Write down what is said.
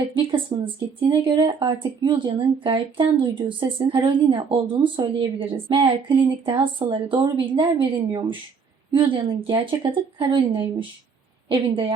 Evet, bir kısmınız gittiğine göre artık Yulia'nın gayipten duyduğu sesin Carolina olduğunu söyleyebiliriz. Meğer klinikte hastalara doğru bilgiler verilmiyormuş. Yulia'nın gerçek adı Carolina'ymış. Evinde.